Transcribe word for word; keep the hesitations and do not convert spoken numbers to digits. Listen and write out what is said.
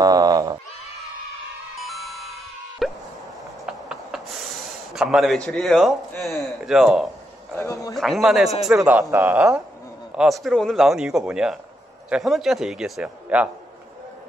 아. 간만에 외출이에요. 네. 그죠? 아, 이거 뭐 간만에 속세로 나왔다. 아, 속세로 오늘 나온 이유가 뭐냐? 제가 현원증한테 얘기했어요. 야,